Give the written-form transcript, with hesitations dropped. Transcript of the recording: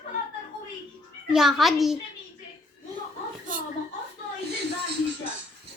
Kanatlar orayı hiçbir Ya hadi. Buna asla ama asla izin vermeyeceğim.